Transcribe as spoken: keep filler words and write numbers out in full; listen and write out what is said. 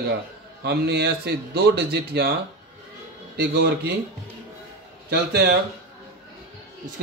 हमने ऐसे दो डिजिट यहाँ टेक ओवर की। चलते हैं अब इसके।